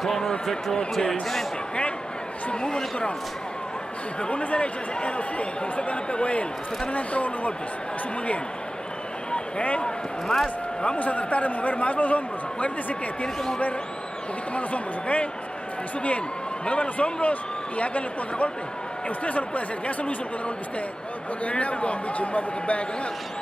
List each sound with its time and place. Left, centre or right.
0.0 s a man's voice: centre
2.5 s speech: left
4.3 s a man's voice: left
4.6 s a man's voice: left
10.2 s a man's voice: centre
11.0 s a man's voice: left
14.5 s speech: left
16.6 s a man's voice: left